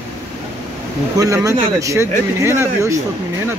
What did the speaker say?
وكل ما انت بتشد من هنا بيشفط من هنا.